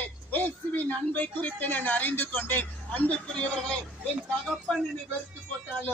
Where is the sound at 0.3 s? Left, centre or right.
Left.